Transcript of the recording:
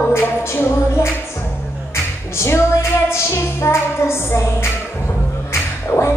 Left Juliet, Juliet, she felt the same. When